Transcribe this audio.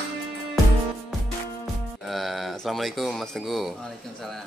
Assalamualaikum Mas Teguh. Waalaikumsalam.